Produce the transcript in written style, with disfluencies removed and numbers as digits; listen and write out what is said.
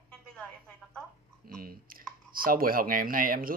Nên bây giờ em thấy nó tốt. Ừ. Sau buổi học ngày hôm nay em rút.